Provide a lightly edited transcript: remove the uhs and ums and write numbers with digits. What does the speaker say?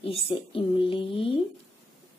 ई से इमली।